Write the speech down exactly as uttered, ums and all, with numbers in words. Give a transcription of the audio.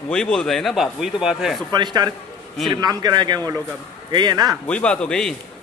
वही बोल रहे हैं ना बात, वही तो बात है। सुपरस्टार सिर्फ नाम के रह गए वो लोग अब, यही है ना? वही बात हो गई।